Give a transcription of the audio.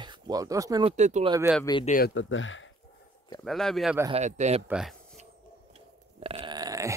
1,5 minuuttia tulee vielä video tätä. Kävellään vielä vähän eteenpäin. Näin.